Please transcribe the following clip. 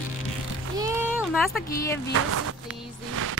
У нас такие биосюрпризы.